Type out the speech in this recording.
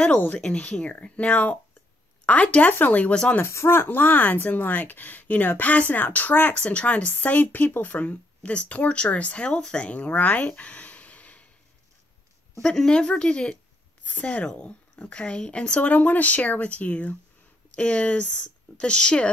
Settled in here. Now, I definitely was on the front lines and, like, you know, passing out tracts and trying to save people from this torturous hell thing, right? But never did it settle, okay? And so what I want to share with you is the shift.